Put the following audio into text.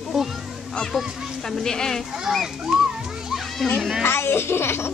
ពុក ឪពុកតែម្នាក់ឯង។ ថៃ។